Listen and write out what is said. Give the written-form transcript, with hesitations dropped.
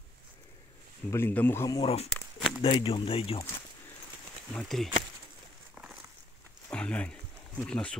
Блин, до мухоморов дойдем, дойдем. Смотри. Глянь, вот носу.